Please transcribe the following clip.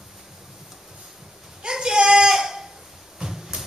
跟住。